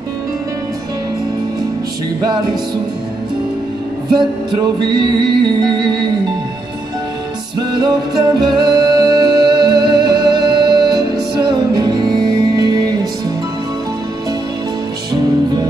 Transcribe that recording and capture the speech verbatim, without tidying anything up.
Šibali su vetrovi, sve dok tebe sreo nisam. Žive.